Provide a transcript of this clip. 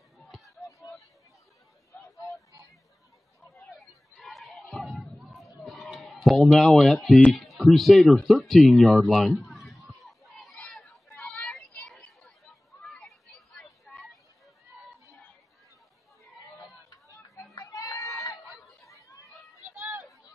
Ball now at the Crusader 13-yard line.